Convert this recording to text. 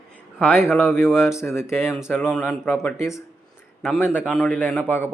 Hi hello viewers, இது KM செல்வம் land properties. நம்ம இந்த காணொலியில் என்ன பார்க்க